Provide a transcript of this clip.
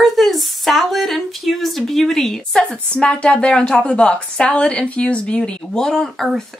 Earth is salad infused beauty? It says it smack dab there on top of the box. Salad infused beauty. What on earth